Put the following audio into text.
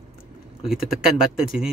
Kalau kita tekan button sini,